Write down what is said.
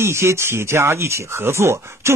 一些企业家一起合作。正。